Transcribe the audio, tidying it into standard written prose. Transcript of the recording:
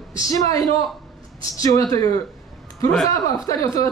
姉妹の父親というプロサーファー2人を育